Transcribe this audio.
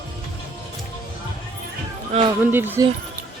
આ મંદિર છે.